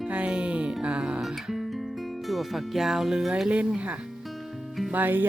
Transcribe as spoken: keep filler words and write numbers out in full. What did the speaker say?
ให้อ่า ถั่วฝักยาวเลื้อยเล่นค่ะ ใบ